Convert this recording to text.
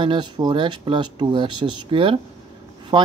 Minus 4x plus 2x square.